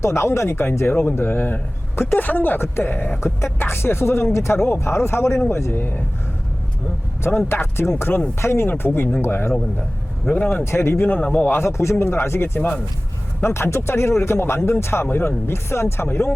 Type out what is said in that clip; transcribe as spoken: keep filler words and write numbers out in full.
또 나온다니까 이제 여러분들. 그때 사는 거야, 그때. 그때 딱 수소전기차로 바로 사버리는 거지. 응? 저는 딱 지금 그런 타이밍을 보고 있는 거야, 여러분들. 왜 그러면 제 리뷰는 뭐 와서 보신 분들 아시겠지만 난 반쪽짜리로 이렇게 뭐 만든 차, 뭐 이런 믹스한 차, 뭐 이런.